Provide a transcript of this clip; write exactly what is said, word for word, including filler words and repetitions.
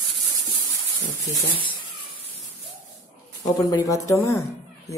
Okay guys, open பண்ணி பார்த்துட்டோமா?